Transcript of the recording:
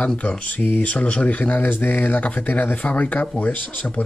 Tanto, si son los originales de la cafetera de fábrica, pues se puede.